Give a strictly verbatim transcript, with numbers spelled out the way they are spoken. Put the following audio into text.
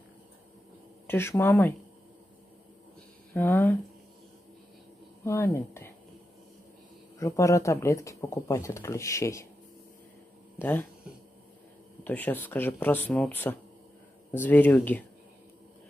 Ты ж мамой? А? Мамин ты. Уже пора таблетки покупать от клещей. Да? А то сейчас, скажи, проснутся зверюги.